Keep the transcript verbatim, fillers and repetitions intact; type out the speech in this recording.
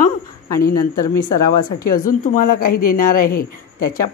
आणि नंतर मी सरावासाठी अजून तुम्हाला काही देणार आहे. त्याच्या.